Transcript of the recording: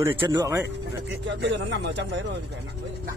Này chất lượng ấy. Bây giờ nó nằm ở trong đấy rồi thì phải nặng đấy.